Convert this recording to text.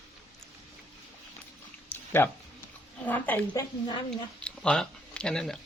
แบบ น้ำแต่อีกได้น้ำอีกนะ พอแล้วแค่นั้นแหละ